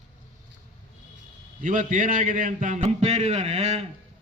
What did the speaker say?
ಇವತ್ತೇನಾಗಿದೆ ಅಂತ ಕಂಪೇರ್ ಇದ್ದಾರೆ.